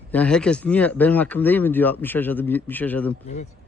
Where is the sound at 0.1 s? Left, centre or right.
Centre.